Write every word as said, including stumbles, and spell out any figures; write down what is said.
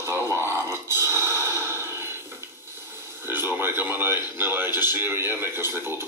Tavā, bet es domāju, ka manai nelaiķa sieviņai nekas nebūtu.